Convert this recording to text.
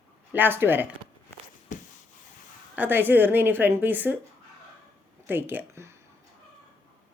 Last വരെ. അത് തയ്ച്ച് തീർന്ന് ഇനി ഫ്രണ്ട് പീസ് തയ്ക്കുക.